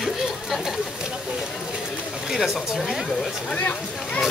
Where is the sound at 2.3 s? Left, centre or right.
Centre.